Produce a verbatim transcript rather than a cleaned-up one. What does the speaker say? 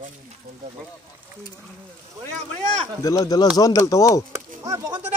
Delo delo zone del to.